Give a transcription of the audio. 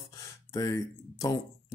They don't.